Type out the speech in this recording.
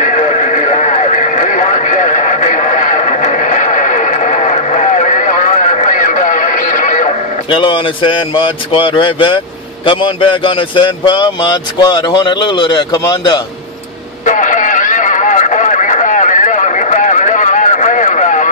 Hello on the sand, Mod Squad right back. Come on back on the sand pile, Mod Squad, Honolulu there, come on down.